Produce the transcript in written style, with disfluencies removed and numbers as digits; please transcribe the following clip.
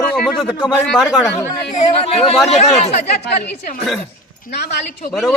અમે તો ધક્કા મારીને બહાર કાઢે છે, હવે બહાર જતા નથી. સજા જ કરવી છે અમારે. નાબાલિગ છોકરી. બરોબર.